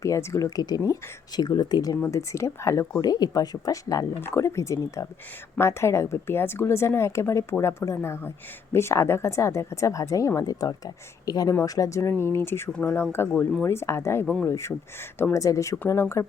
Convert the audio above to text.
পেঁয়াজগুলো কেটে নিয়ে সেগুলো তেলের মধ্যে ছেড়ে ভালো করে এপাশ ওপাশ লাল লাল করে ভেজে নিতে হবে। মাথায় রাখবে, পেঁয়াজগুলো যেন একেবারে পোড়া পোড়া না হয়, বেশ আধা কাঁচা আধা কাঁচা ভাজাই আমাদের দরকার। এখানে মশলার জন্য নিয়ে নিয়েছি শুকনো লঙ্কা, গোলমরিচ, আদা এবং রসুন। তোমরা চাইলে শুকনো লঙ্কার